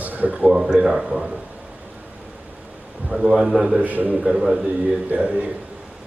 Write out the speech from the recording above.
ખટકો આપણે રાખવાનો. ભગવાનના દર્શન કરવા જઈએ ત્યારે.